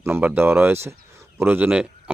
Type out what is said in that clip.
Number দেওয়া রয়েছে। প্রয়োজনে।